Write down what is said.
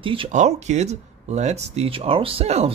Teach our kids, let's teach ourselves.